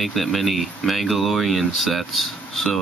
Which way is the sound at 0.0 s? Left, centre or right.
Centre.